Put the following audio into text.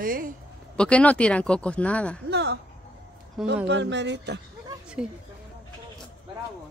Sí. ¿Por qué no tiran cocos nada? No, son palmeritas. Sí.